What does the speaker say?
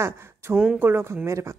좋은 걸로 경매를 받고.